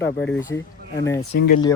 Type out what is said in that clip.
પાડવી છે અને સિંગલ.